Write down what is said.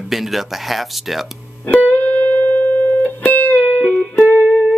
Bend it up a half step.